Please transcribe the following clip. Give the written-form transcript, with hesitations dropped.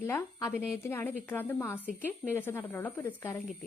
അഭിനയത്തിനാണ് വിക്രാന്ത് മാസിക്ക് മികച്ച നടനുള്ള പുരസ്കാരം കിട്ടിയത്.